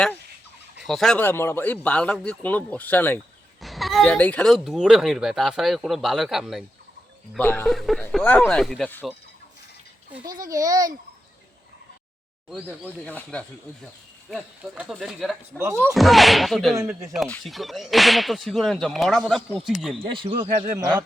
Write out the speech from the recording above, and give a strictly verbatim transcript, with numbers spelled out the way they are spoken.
সসায় পায় মরা এই বালটা দিয়ে কোনো ভরসা নাই। এই খালি দৌড়ে ভাঙির পায়, তাছাড়া এর কোনো বালের কাম নাই। বাল এলাও নাই দেখ তো। উঠেছে গেল। ওই দেখ, ওই দেখ, এলাকা আসল, ওই দেখ। এ, তোর এত দেরি কেন? এত দেরি। শিকড়, এই জন্য তোর শিকড় আনছ, মরা বোধ পচি গেল। শিকড় খেয়ে মরা।